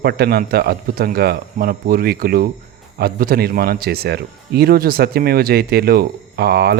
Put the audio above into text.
పట్టనంత అద్భుతంగా మన పూర్వీకులు అద్భుత నిర్మాణం చేశారు. ఈరోజు సత్యమేవ జయతేలో ఆ.